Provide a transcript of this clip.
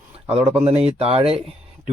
അതോടൊപ്പം തന്നെ ഈ താഴെ